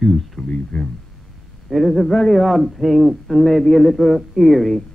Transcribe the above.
Refused to leave him. It is a very odd thing and maybe a little eerie.